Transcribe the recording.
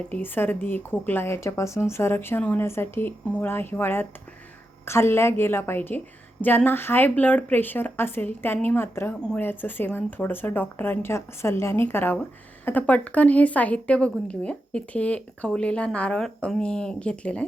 सर्दी, खोकला याच्यापासून संरक्षण होण्यासाठी मुळा हिवाळ्यात खाल्ल्या गेला पाहिजे. ज्यांना high blood pressure असेल त्यांनी मात्र मुळ्याचं सेवन थोडंसं डॉक्टरांच्या सल्ल्याने करावं. आता पटकन हे साहित्य बघून घेऊया. इथे खवलेला नारळ मी घेतलेला आहे.